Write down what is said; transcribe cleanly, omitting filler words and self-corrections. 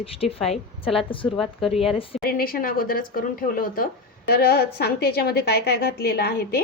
65. चला तर सुरुवात करूया. रेसिपी मॅरिनेशन अगोदरच करून ठेवलं होतं, तर सांगते याच्यामध्ये काय काय घातलेलं आहे ते.